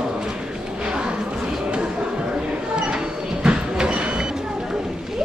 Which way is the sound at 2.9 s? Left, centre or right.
Right.